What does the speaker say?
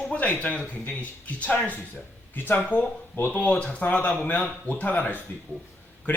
초보자 입장에서 굉장히 귀찮을 수 있어요. 귀찮고 뭐 또 작성하다 보면 오타가 날 수도 있고.